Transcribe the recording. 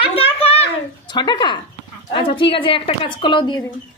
6 টাকা? আচ্ছা ঠিক আছে, একটা কাঁচকলাও দিয়ে দিন।